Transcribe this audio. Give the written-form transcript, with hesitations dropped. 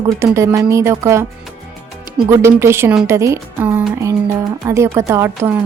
గుర్తుంటుంది, మన మీద ఒక గుడ్ ఇంప్రెషన్ ఉంటుంది. అండ్ అది ఒక థాట్తో.